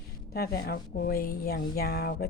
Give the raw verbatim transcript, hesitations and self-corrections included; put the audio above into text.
ถ้าจะเอากรวยอย่างยาวก็